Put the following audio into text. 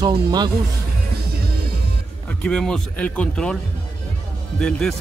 Sound Magus. Aquí vemos el control del